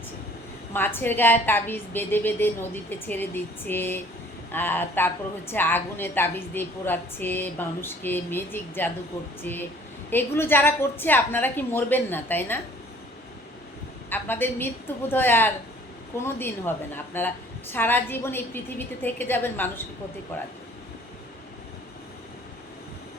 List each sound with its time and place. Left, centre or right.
0.7 s a woman's voice: centre
3.7 s a woman's voice: centre
14.1 s a woman's voice: centre